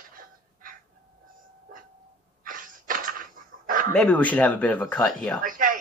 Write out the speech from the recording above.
Maybe we should have a bit of a cut here. Okay.